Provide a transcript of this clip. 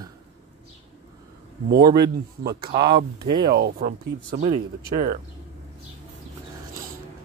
Morbid, macabre tale from Pete Simeti, The Chair.